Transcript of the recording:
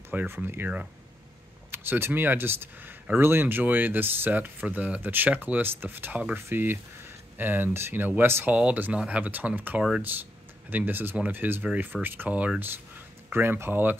Player from the era. So to me, I really enjoy this set for the checklist, the photography, and, you know, Wes Hall does not have a ton of cards. I think this is one of his very first cards. Graham Pollock.